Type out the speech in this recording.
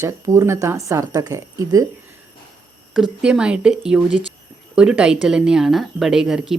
പൂർണ്ണത സാർത്ഥക് ഹെ. ഇത് കൃത്യമായിട്ട് യോജിച്ച ഒരു ടൈറ്റിൽ തന്നെയാണ് ബഡേ ഘർ കി.